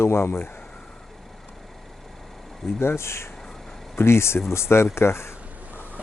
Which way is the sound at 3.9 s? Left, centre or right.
Left.